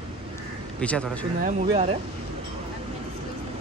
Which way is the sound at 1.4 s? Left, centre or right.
Right.